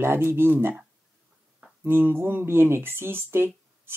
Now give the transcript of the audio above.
La divina. Ningún bien existe.